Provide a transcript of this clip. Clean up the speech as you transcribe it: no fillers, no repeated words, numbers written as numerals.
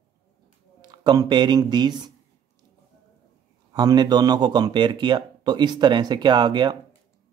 Comparing these, हमने दोनों को कंपेयर किया तो इस तरह से क्या आ गया।